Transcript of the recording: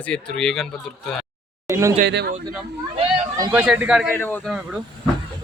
చేస్తురు, ఏ గణపతి దొరుకుతుంది. ఈ నుంచి అయితే పోతున్నాం, ఇంకో షెడ్ కాడికి అయితే పోతున్నాం ఇప్పుడు.